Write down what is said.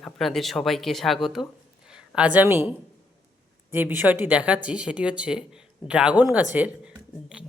আপনাদের সবাইকে স্বাগত। আজ আমি যে বিষয়টি দেখাচ্ছি সেটি হচ্ছে ড্রাগন গাছের।